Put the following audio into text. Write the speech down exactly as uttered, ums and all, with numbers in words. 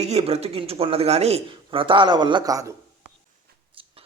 బ్రతికించుకున్నది కానీ వ్రతాల వల్ల కాదు.